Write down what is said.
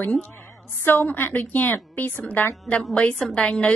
ញ សូមអនុញ្ញាតពីសម្ដេចដើម្បីសម្ដែងនៅ